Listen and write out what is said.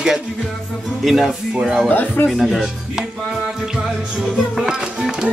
Get enough for our vinaigrette.